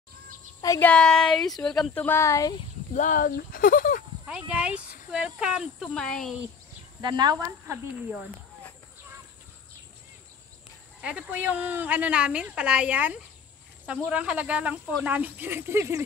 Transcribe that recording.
Hi guys! Welcome to my vlog. Hi guys! Welcome to my Danawan Pavilion. Ito po yung ano namin, palayan. Sa murang halaga lang po namin pinagbibili.